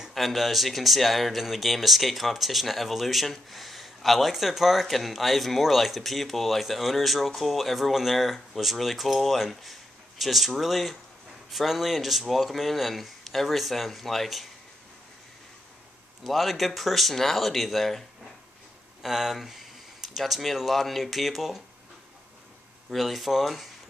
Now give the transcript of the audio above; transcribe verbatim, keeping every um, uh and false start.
And uh, as you can see, I entered in the Game of Skate competition at Evolution. I like their park, and I even more like the people. Like, the owner's real cool. Everyone there was really cool and just really friendly and just welcoming and everything. Like, a lot of good personality there. Um, got to meet a lot of new people. Really fun.